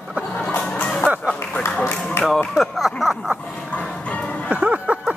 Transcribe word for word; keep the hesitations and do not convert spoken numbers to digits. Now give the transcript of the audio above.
Sound effects. Oh.